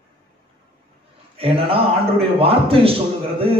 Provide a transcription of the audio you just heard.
ஏன்னா ஆண்டவருடைய வார்த்தை சொல்லுகிறது.